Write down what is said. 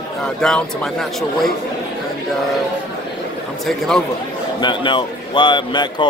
Down to my natural weight, and I'm taking over. Now, why Matt Carr?